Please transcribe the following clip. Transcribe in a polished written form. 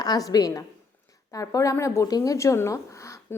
আসবেই না। তারপর আমরা বোটিংয়ের জন্য।